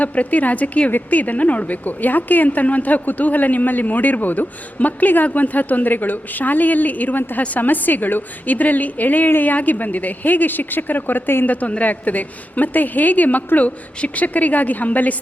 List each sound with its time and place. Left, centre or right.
0.0 s speech: left
11.4 s speech: left